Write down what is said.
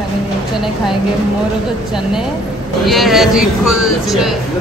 चने खाएंगे, मुर्ग चने। ये है जी कुलचे।